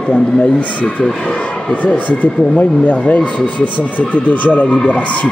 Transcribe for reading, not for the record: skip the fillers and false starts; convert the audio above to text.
Pain de maïs, c'était pour moi une merveille, c'était déjà la libération.